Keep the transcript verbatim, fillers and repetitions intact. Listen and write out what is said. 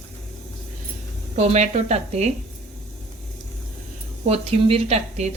Tomato टाकते, कोथिंबीर टाकते.